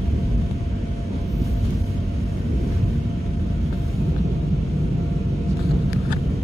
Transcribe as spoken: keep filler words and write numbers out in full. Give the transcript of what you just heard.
(no speech)